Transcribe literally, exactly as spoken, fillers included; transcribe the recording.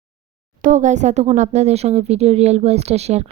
তো গাইস, এতক্ষণ আপনাদের সঙ্গে ভিডিও রিয়েল ভয়েসটা শেয়ার।